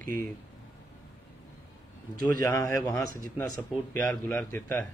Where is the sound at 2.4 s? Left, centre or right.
Centre.